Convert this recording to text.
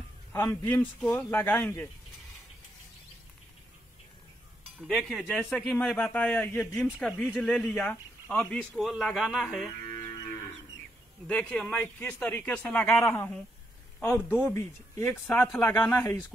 हम बीन्स को लगाएंगे। देखिए जैसे कि मैं बताया, ये बीन्स का बीज ले लिया, अब इसको लगाना है। देखिए मैं किस तरीके से लगा रहा हूँ, और दो बीज एक साथ लगाना है इसको।